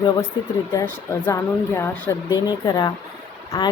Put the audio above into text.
व्यवस्थितरित्या जाणून घ्या, श्रद्धेने करा.